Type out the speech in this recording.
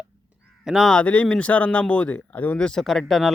ஏன்னா அதுலேயும் மின்சாரம் தான் போகுது. அது வந்து கரெக்டாக நல்லா.